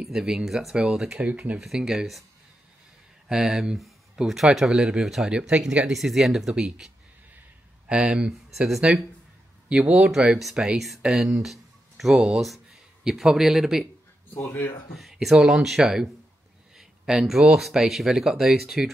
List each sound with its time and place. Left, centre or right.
0.0 s speech: centre
1.2 s speech: right
1.6 s speech: centre
3.3 s speech: centre
7.9 s speech: centre
8.3 s speech: centre
9.7 s speech: centre
15.0 s speech: centre